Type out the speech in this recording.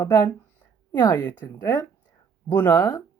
Ben nihayetinde buna